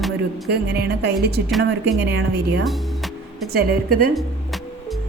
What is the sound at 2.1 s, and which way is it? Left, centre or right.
Speech, right.